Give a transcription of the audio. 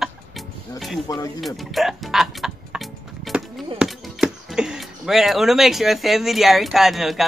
Yeah, soup and a guinea. Brother, unu make sure seh video record now, 'cause